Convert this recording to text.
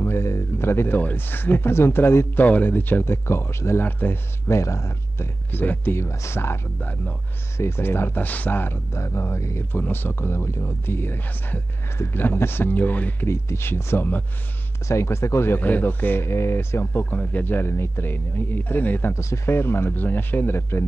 Un traditore. Quasi un traditore di certe cose, dell'arte vera arte figurativa sarda, no? Quest'arte sarda, no? Che poi non so cosa vogliono dire questi grandi signori critici, insomma. Sai, in queste cose io credo che sia un po' come viaggiare nei treni. I treni ogni tanto si fermano, bisogna scendere e prendere.